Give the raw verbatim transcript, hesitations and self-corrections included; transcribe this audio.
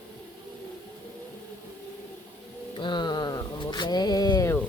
อ่าหมดแล้ว